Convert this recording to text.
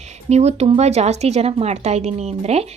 ನೀವು ತುಂಬ ಜಾಸ್ತಿ ಜನಕ್ಕೆ ಮಾಡ್ತಾಯಿದ್ದೀನಿ ಅಂದರೆ.